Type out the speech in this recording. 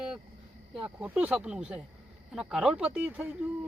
કે આ ખોટું સપનું છે અને કરોડપતિ થઈ ગયું.